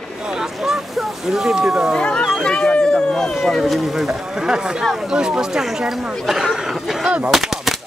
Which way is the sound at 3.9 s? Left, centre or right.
Centre.